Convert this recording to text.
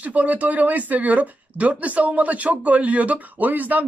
Forvet oynamayı seviyorum. Dörtlü savunmada çok gol yiyordum. O yüzden